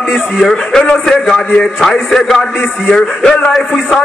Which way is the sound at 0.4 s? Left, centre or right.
Centre.